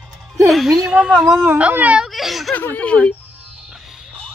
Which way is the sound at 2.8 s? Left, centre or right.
Left.